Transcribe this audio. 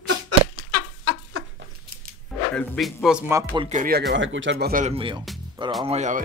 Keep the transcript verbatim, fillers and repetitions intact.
El beatbox más porquería que vas a escuchar va a ser el mío. Pero vamos allá a ver.